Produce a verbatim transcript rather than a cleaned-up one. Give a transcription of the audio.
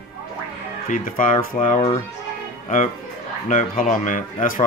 Feed the fire flower. Oh, nope, hold on a minute. That's right.